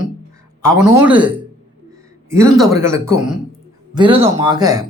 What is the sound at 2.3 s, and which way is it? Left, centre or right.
Speech, centre.